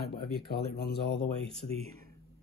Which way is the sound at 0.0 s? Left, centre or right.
Left.